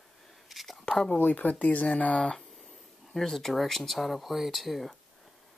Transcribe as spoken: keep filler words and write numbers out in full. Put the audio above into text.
I'll probably put these in, uh, here's the directions how to play too.